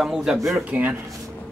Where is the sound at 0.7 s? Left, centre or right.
Right.